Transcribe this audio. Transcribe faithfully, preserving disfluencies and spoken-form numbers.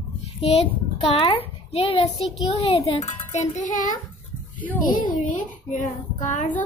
ये कार ये रस्सी क्यों है जानते हैं आप? क्यों? ये, ये कार जो।